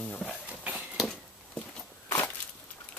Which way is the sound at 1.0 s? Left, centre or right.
Centre.